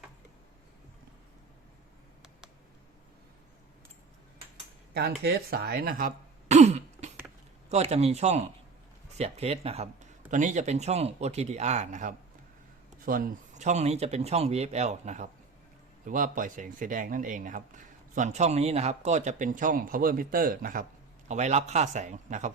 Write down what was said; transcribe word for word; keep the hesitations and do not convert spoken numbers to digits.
การ test สายนะครับ ก็จะมีช่อง เสียบ test นะครับ ตัวนี้จะเป็นช่อง OTDR นะครับ ส่วนช่องนี้จะเป็นช่อง VFL นะครับ หรือว่าปล่อยแสงสีแดงนั่นเองนะครับ ส่วนช่องนี้นะครับก็จะเป็นช่อง power meter นะครับ เอาไว้รับค่าแสงนะครับ